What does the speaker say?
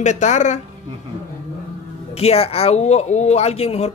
Betarra, que hubo alguien mejor.